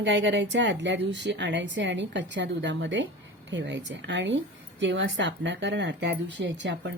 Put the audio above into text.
काय करायचं, आदल्या दिवशी आणायचे आणि कच्च्या दुधामध्ये ठेवायचे आणि जेव्हा स्थापना करणार त्या दिवशी याची आपण.